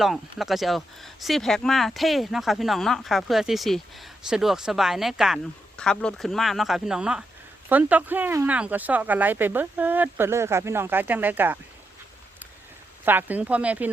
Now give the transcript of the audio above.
ร่องแล้วก็จะเอาซีแพ็คมาเทเนาะค่ะพี่น้องเนาะค่ะ เพื่อที่สิสะดวกสบายในการขับรถขึ้นมาเนาะค่ะพี่น้องเนาะฝนตกแห้งน้ำก็เซาะก็ไหลไปเบิดเปิดเลยค่ะ พี่น้องค่ะจังไดกะ ฝากถึงพ่อแม่พี่